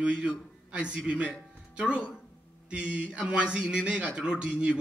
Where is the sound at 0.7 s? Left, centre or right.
Centre.